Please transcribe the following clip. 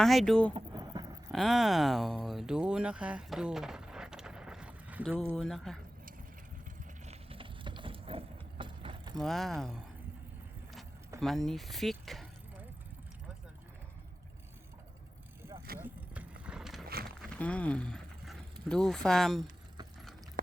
ให้ดู อ้าว ดูนะคะ ดู ดูนะคะ ว้าว Magnifique. ดูฟาร์ม